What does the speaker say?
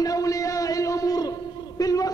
أولياء الأمور في الوقت.